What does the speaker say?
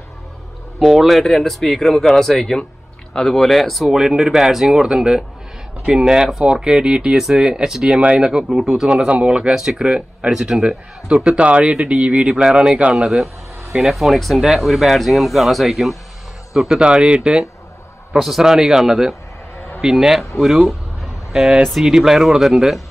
മുകളിലായിട്ട് രണ്ട് സ്പീക്കർ നമുക്ക് കാണാൻ സാധിക്കും. അതുപോലെ സോളിഡിന്റെ ഒരു ബാഡ്ജിങ് കൊടുത്തിട്ടുണ്ട്. പിന്നെ 4K DTS HDMI എന്നൊക്കെ ബ്ലൂടൂത്ത് എന്ന് പറഞ്ഞ സംഭവങ്ങളൊക്കെ സ്റ്റിക്കർ അടിച്ചിട്ടുണ്ട്. തൊട്ട് താഴെയായിട്ട് DVD പ്ലെയറാണ് ഈ കാണുന്നത്. പിന്നെ ഫോണിക്സിന്റെ ഒരു ബാഡ്ജിങ് നമുക്ക് കാണാൻ സാധിക്കും. തൊട്ട് താഴെയായിട്ട് പ്രൊസസ്സറാണ് ഈ കാണുന്നത്. പിന്നെ ഒരു CD player കൊടുത്തിട്ടുണ്ട്.